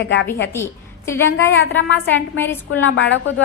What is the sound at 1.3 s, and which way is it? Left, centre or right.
Speech, left.